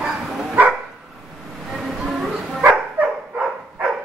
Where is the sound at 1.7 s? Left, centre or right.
Centre.